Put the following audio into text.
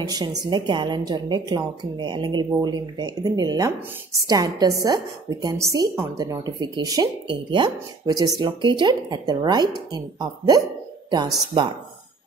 കണക്ഷൻസിന്റെ, കാലണ്ടറിന്റെ, ക്ലോക്കിന്റെ അല്ലെങ്കിൽ വോള്യൂമിന്റെ, ഇതിന്റെ എല്ലാം status we can see on the notification area, which is located at the right end of the task bar.